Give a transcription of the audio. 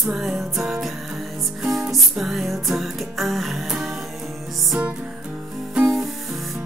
Smile, dark eyes, smile, dark eyes.